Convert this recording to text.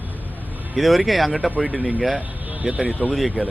இது வரைக்கும் என்கிட்ட போயிட்டு நீங்கள் எத்தனை தொகுதியை கேளுங்க.